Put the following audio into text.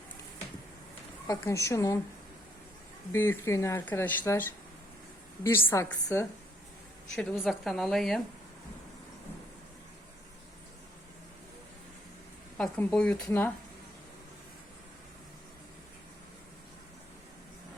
Bakın şunun büyüklüğünü arkadaşlar. Bir saksı. Şöyle uzaktan alayım. Bakın boyutuna.